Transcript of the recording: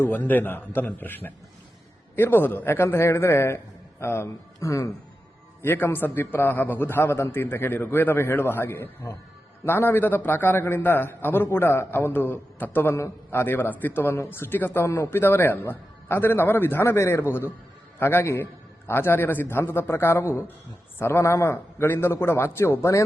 ಒಂದೇನಾ ಅಂತ ನನ್ನ ಪ್ರಶ್ನೆ. ಇರಬಹುದು. ಯಾಕಂತ ಹೇಳಿದ್ರೆ ಏಕಂ ಸದ್ವಿಪ್ರಾಹ ಬಹುಧಾ ವದಂತಿ ಅಂತ ಹೇಳಿ ಋಗ್ವೇದವೇ ಹೇಳುವ ಹಾಗೆ ನಾನಾ ವಿಧದ ಪ್ರಾಕಾರಗಳಿಂದ ಅವರು ಕೂಡ ಆ ಒಂದು ತತ್ವವನ್ನು, ಆ ದೇವರ ಅಸ್ತಿತ್ವವನ್ನು, ಸೃಷ್ಟಿಕರ್ತವನ್ನು ಒಪ್ಪಿದವರೇ ಅಲ್ವಾ? ಆದ್ದರಿಂದ ಅವರ ವಿಧಾನ ಬೇರೆ ಇರಬಹುದು. ಹಾಗಾಗಿ ಆಚಾರ್ಯರ ಸಿದ್ಧಾಂತದ ಪ್ರಕಾರವೂ ಸರ್ವನಾಮಗಳಿಂದಲೂ ಕೂಡ ವಾಚ್ಯ ಒಬ್ಬನೇ.